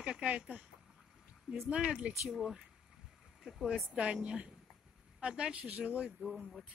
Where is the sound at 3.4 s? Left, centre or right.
Centre.